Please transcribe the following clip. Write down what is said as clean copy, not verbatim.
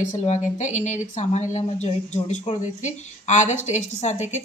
ಸಲುವಾಗಿ ಅಂತ. ಇನ್ನು ಇದಕ್ಕೆ ಸಾಮಾನೆಲ್ಲ ಮತ್ತು ಜೋಡಿಸ್ಕೊಳ್ಳೋದೈತ್ರಿ. ಆದಷ್ಟು ಎಷ್ಟು ಸಾಧ್ಯಕ್ಕೆ.